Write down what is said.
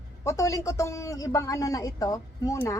Putulin ko tong ibang ano na ito muna.